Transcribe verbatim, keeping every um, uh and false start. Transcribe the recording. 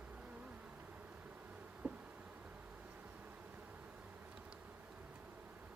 (no speech)